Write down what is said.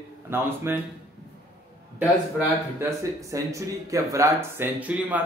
Announcement. Does Virat hit the century? क्या Virat century मार?